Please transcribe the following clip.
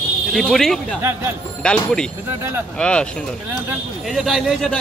কি পুরি? ডালপুরি। ও সুন্দর। এই যে ডাল, এই যে।